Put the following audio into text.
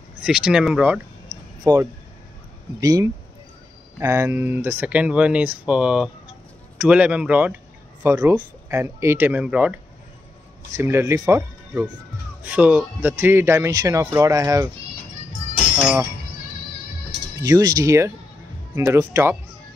16 mm rod for beam, and the second one is for 12 mm rod for roof, and 8 mm rod similarly for roof. So the three dimension of rod I have used here in the rooftop.